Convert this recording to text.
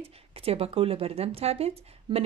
کتێبەکەو لە بەردەمتا بێت. من.